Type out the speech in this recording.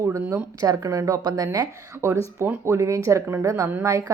ഉഴുന്നും ചേർക്കുന്നുണ്ട്. ഒപ്പം തന്നെ ഒരു സ്പൂൺ ഉലുവയും ചേർക്കുന്നുണ്ട്. നന്നായി.